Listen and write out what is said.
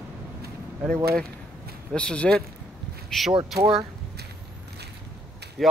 Anyway, this is it. Short tour.